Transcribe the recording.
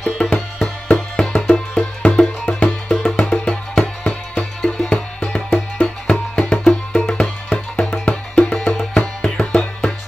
Near hundreds.